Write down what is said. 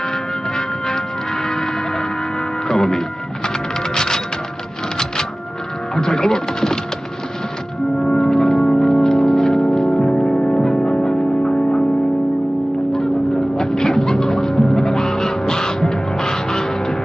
Cover me. I'll take a look.